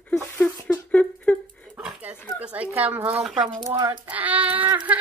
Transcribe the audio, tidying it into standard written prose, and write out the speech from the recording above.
Guys, because I come home from work. Ah!